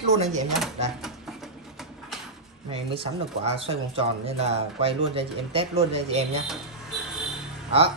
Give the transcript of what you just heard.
Luôn anh chị em nhé. Đây. Này mới sắm được quả xoay vòng tròn nên là quay luôn cho anh chị em, test luôn cho anh chị em nhé. Đó.